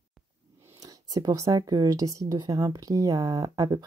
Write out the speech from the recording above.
C'est pour ça que je décide de faire un pli à peu près.